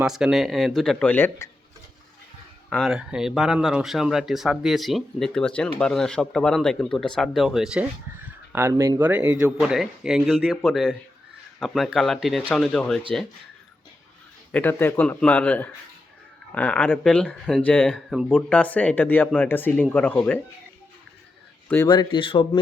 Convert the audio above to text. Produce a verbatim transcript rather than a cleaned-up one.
মাঝখানে দুইটা টয়লেট। আর এই বারান্দার অংশে আমরা একটি ছাদ দিয়েছি, দেখতে পাচ্ছেন বারান্দা সবটা বারান্দায় কিন্তু ওটা ছাদ দেওয়া হয়েছে। আর মেইন ঘরে এই যে উপরে অ্যাঙ্গেল দিয়ে পরে আপনার কালার টিনের ছাউনি দেওয়া হয়েছে। এটাতে এখন আপনার আরএফএল যে বোর্ডটা আছে এটা দিয়ে আপনার এটা সিলিং করা হবে। তো এবার এটি সব।